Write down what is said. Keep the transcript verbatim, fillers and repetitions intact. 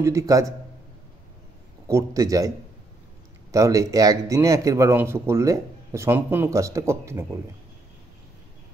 যদি কাজ করতে যায় তাহলে একদিনে একের বারো অংশ করলে সম্পূর্ণ কাজটা কতদিনে করবে?